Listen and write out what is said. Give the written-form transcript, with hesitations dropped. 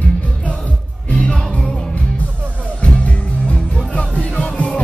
Au topinambour.